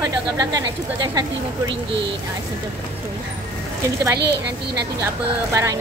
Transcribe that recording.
Hotdog kat belakang nak cukupkan RM150. Macam tu. Jom kita balik, nanti nak tunjuk apa barang.